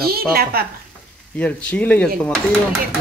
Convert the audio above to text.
Y la papa. Y el chile y el tomatillo.